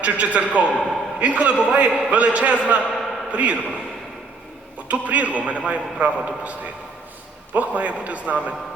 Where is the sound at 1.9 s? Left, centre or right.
Centre.